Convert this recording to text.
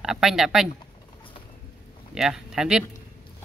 ដាក់ពេញដាក់ពេញយ៉ាថែមទៀត។